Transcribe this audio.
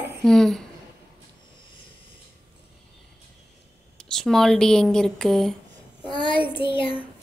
ம். Small D எங்கே இருக்கு? ஸ்மால் டியா?